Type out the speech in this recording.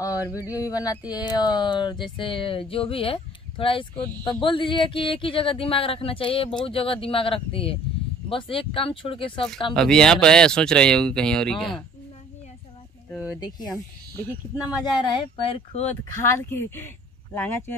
और वीडियो भी बनाती है और जैसे जो भी है थोड़ा इसको तो बोल दीजिएगा कि एक ही जगह दिमाग रखना चाहिए, बहुत जगह दिमाग रखती है, बस एक काम छोड़ के सब काम। अभी यहाँ पर है, सोच रही होगी कहीं और ही क्या। हाँ। नहीं, ऐसा बात नहीं। तो देखिए हम देखिए कितना मजा आ रहा है, पैर खोद खाद के लांगा।